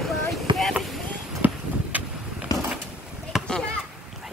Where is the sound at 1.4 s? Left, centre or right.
Right.